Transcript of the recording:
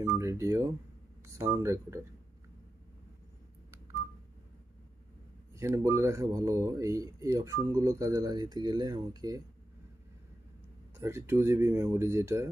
Radio sound recorder. এখানে বলে রাখা ভালো, এই অপশনগুলো কাজে লাগাইতে গেলে আমাকে 32 GB memory যেটা।